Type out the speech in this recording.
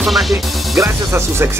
Personaje gracias a sus